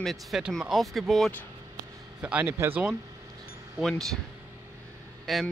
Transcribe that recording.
Mit fettem Aufgebot für eine Person. Und